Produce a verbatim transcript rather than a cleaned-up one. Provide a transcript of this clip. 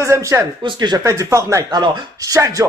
Deuxième chaîne où est-ce que je fais du Fortnite. Alors, chaque jour.